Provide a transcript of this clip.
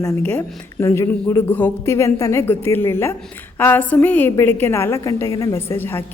ನನಗೆ ನಂಜನಗೂಡಿಗೆ ಹೋಗ್ತೀವಿ ಅಂತಲೇ ಗೊತ್ತಿರಲಿಲ್ಲ. ಸುಮಿ ಬೆಳಿಗ್ಗೆ 4 ಗಂಟೆಗೆ ಮೆಸೇಜ್ ಹಾಕಿ.